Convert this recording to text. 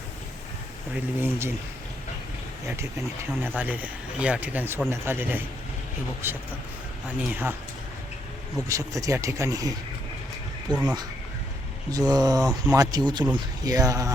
Railway engine या ठिकाणी ठेवण्यात आलेले आहे, या ठिकाणी सोडण्यात आलेले आहे, हे बघू शकता. आणि हा बघू शकतात, या ठिकाणी हे पूर्ण जो माती उचलून या.